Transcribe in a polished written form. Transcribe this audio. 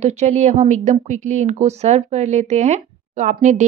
तो चलिए अब हम एकदम क्विकली इनको सर्व कर लेते हैं। तो आपने